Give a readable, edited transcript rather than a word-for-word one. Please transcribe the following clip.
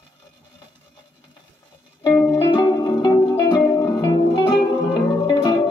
(no speech)